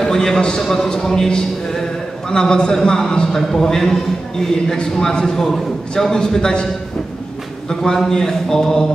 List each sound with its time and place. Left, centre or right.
0.0 s a man's voice: centre
7.8 s a man's voice: centre